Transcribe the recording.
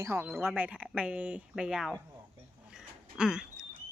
หอกหรือว่าใบยาว อืม